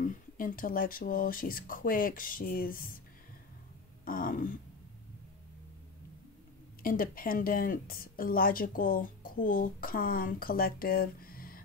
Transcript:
Intellectual, she's quick, she's independent, logical, cool, calm, collective.